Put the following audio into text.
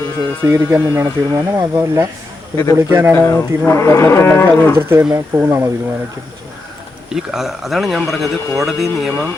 സ്വീകരിക്കാൻ തന്നെയാണ് തീരുമാനം? അതല്ല, ഇത് പൊളിക്കാനാണോ തീരുമാനം വന്നിട്ടുണ്ടെങ്കിൽ അത് എതിർത്ത് തന്നെ പോകുന്നതാണോ തീരുമാനിക്കുന്നത്? അതാണ് ഞാൻ പറഞ്ഞത്, കോടതി നിയമം.